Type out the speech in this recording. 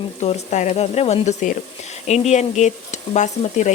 ನಿಮ್ಗೆ ತೋರಿಸ್ತಾ ಇರೋದು. ಅಂದರೆ ಒಂದು ಸೇರು ಇಂಡಿಯನ್ ಗೇಟ್ ಬಾಸುಮತಿ.